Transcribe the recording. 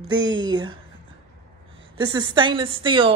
This is stainless steel.